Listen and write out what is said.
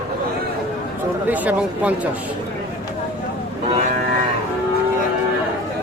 40 এবং 50।